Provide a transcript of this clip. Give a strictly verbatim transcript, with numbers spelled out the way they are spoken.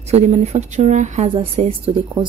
So the manufacturer has access to the